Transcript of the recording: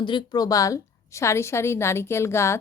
সামুদ্রিক প্রবাল, সারি সারি নারিকেল গাছ।